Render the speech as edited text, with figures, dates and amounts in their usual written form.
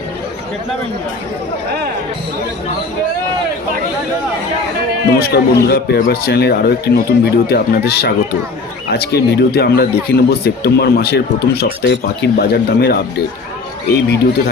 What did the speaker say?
নমস্কার বন্ধুরা, পেয়ারবার্ডস চ্যানেলের আরও একটি নতুন ভিডিওতে আপনাদের স্বাগত। আজকের ভিডিওতে আমরা দেখে নেব সেপ্টেম্বর মাসের প্রথম সপ্তাহে পাখির বাজার দামের আপডেট। এই ভিডিওতে।